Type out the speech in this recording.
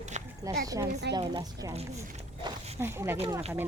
Last chance daw, last chance. Ay, lagi na lang kami.